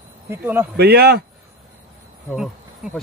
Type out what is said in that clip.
ठीक तो ना? भैया।